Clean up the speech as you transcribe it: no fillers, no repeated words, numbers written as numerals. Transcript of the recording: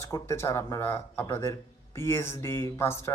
করতে চান আপনারা, আপনাদের পিএইচডি, মাস্টার।